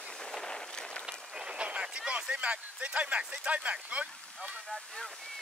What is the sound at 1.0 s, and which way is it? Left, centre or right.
Run, centre.